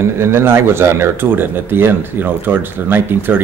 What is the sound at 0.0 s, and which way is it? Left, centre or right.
Speech, right.